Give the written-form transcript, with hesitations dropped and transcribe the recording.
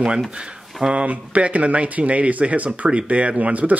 One. Back in the 1980s, they had some pretty bad ones, but this